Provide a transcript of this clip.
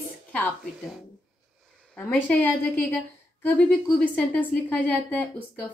Capital. हमेशा याद रखिएगा, कभी भी कोई भी सेंटेंस लिखा जाता है उसका।